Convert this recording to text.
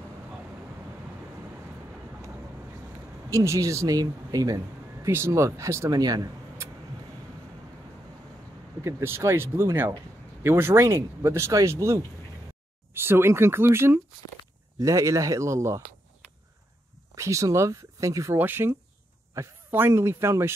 In Jesus' name, amen. Peace and love. Hasta mañana. Look at the sky is blue now. It was raining, but the sky is blue. So in conclusion, La ilaha illallah. Peace and love. Thank you for watching. I finally found my